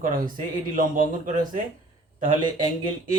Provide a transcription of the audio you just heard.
করা হয়েছে, এডি লম্ব অঙ্কন করা হয়েছে, তাহলে অ্যাঙ্গেল।